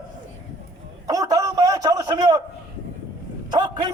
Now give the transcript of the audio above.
Kurtarılmaya çalışılıyor. Çok kıymetli.